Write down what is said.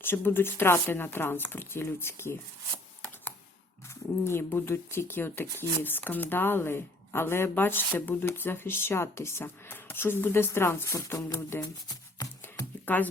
Чи будуть втрати на транспорті людські? Ні, будуть тільки отакі скандали, але, бачите, будуть захищатися. Щось буде з транспортом, люди. Якась